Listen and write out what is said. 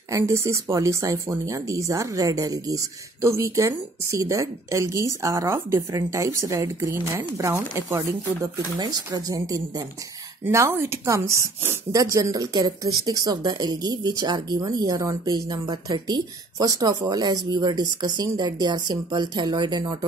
And this is Polysiphonia. These are red algae. So we can see that algae are of different types, red, green and brown, according to the pigments present in them. Now it comes the general characteristics of the algae, which are given here on page number 30. First of all, as we were discussing, that they are simple, thalloid and auto.